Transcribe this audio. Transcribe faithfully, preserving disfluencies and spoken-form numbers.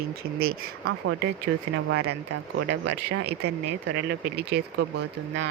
ఆ ఫోటో చూసిన వారంతా కూడా వర్ష ఇతన్నే త్వరలో పెళ్లి చేసుకోబోతుందా?